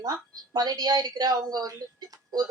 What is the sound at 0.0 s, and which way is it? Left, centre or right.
Speech, right.